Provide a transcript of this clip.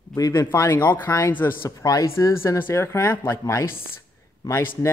We've been finding all kinds of surprises in this aircraft, like mice nests.